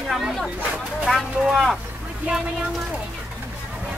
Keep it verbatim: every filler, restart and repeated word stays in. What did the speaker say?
ยำ ตั้งลวก เมนู